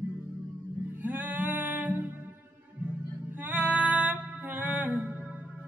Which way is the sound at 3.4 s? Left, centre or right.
Right.